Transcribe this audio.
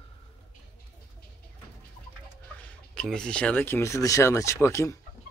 Kimisi içeride, kimisi dışarıda. Çık bakayım.